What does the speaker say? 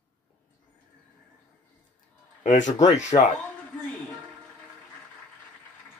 And it's a great shot. On the green.